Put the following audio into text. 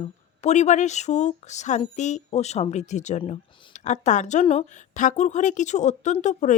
পরিবারের সুখ, শান্তি ও সমৃদ্ধির জন্য। আর তার জন্য ঠাকুর ঘরে কিছু অত্যন্ত।